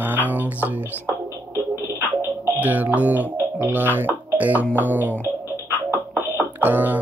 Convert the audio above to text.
Houses that look like a mall. I.